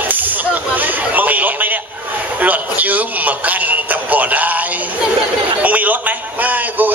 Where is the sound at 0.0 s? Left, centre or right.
Right.